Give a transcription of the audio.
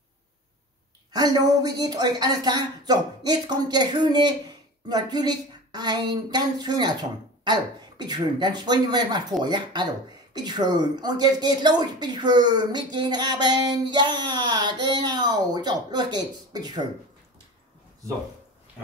Hallo, wie geht's euch? Alles klar? So, jetzt kommt der schöne, natürlich ein ganz schöner Song. Also, bitteschön, dann sprechen wir mal vor, ja? Also, bitteschön. Und jetzt geht's los, bitteschön, mit den Raben, ja, genau. So, los geht's, bitteschön. So.